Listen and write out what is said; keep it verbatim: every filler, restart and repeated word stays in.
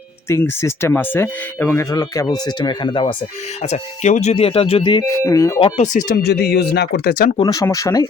System আছে এবং এটা হলো কেবল সিস্টেম এখানে দেওয়া আছে। আচ্ছা, কেউ যদি এটা যদি অটো সিস্টেম যদি ইউজ না করতে চান, কোনো সমস্যা নেই।